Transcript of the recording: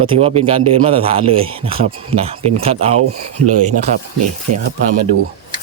ก็ถือว่าเป็นการเดินมาตรฐานเลยนะครับนะเป็นคัตเอาท์เลยนะครับนี่เนี่ยครับพามาดู